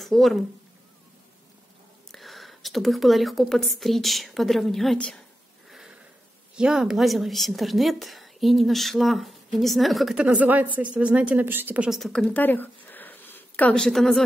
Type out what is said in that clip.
Форму, чтобы их было легко подстричь, подровнять. Я облазила весь интернет и не нашла. Я не знаю, как это называется. Если вы знаете, напишите, пожалуйста, в комментариях, как же это назвать.